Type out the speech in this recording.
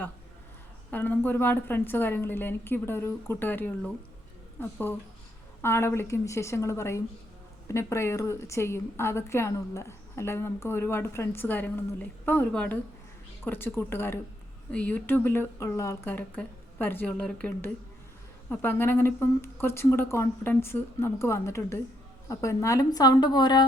കാരണം നമുക്ക് ഒരുപാട് ഫ്രണ്ട്സ് കാര്യങ്ങളില്ല. എനിക്കിവിടെ ഒരു കൂട്ടുകാരിയേ ഉള്ളൂ. അപ്പോൾ ആളെ വിളിക്കും, വിശേഷങ്ങൾ പറയും, പിന്നെ പ്രെയർ ചെയ്യും, അതൊക്കെയാണുള്ളത്. അല്ലാതെ നമുക്ക് ഒരുപാട് ഫ്രണ്ട്സ് കാര്യങ്ങളൊന്നുമില്ല. ഇപ്പം ഒരുപാട് കുറച്ച് കൂട്ടുകാർ യൂട്യൂബിൽ ഉള്ള ആൾക്കാരൊക്കെ പരിചയമുള്ളവരൊക്കെ ഉണ്ട്. അപ്പോൾ അങ്ങനെ അങ്ങനെ ഇപ്പം കുറച്ചും കൂടെ കോൺഫിഡൻസ് നമുക്ക് വന്നിട്ടുണ്ട്. അപ്പോൾ എന്നാലും സൗണ്ട് പോരാ.